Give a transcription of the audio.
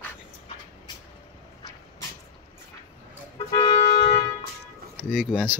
तो एक भैंस।